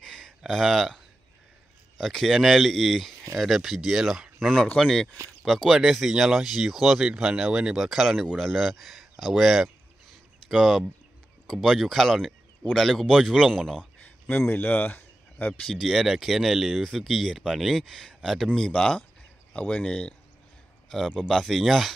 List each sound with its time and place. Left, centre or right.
0.0 s a sound: centre
0.5 s speech: centre
2.0 s speech: centre
4.4 s speech: centre
7.1 s speech: centre
7.7 s speech: centre
14.5 s speech: left
15.6 s speech: centre
18.7 s speech: centre
21.2 s speech: centre